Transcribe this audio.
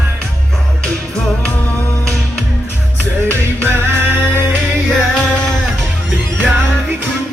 บอกกับผม จะได้ไหม Yeah ไม่อยากให้คุณ